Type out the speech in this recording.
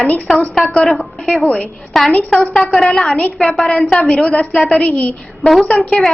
स्थानिक संस्था कर हे होय. स्थानिक संस्था कराला अनेक व्यापाऱ्यांचा विरोध असला तरीही बहुसंख्य.